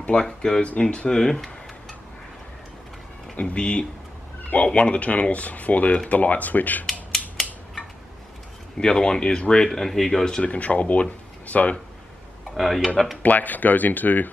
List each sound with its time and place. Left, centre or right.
0.2 s speech: centre
0.7 s speech: left
1.1 s tick-tock: centre
3.3 s speech: left
6.9 s scissors: centre
8.7 s speech: centre
9.7 s speech: centre
10.4 s speech: left
12.5 s speech: centre
12.8 s speech: centre
13.2 s speech: left